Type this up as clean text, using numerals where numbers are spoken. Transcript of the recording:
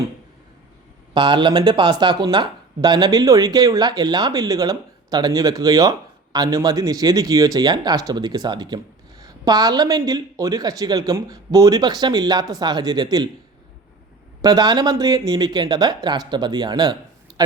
Parliament പാസ്സാക്കുന്ന ധനബില്ലൊഴികെയുള്ള എല്ലാ ബില്ലുകളും തടഞ്ഞു വെക്കുകയോ അനുമതി നിഷേധിക്കുകയോ ചെയ്യാൻ രാഷ്ട്രപതിക്ക് സാധിക്കും. പാർലമെന്റിൽ ഒരു കക്ഷികൾക്കും ഭൂരിപക്ഷമില്ലാത്ത സാഹചര്യത്തിൽ പ്രധാനമന്ത്രിയെ നിയമിക്കേണ്ടത് രാഷ്ട്രപതിയാണ്.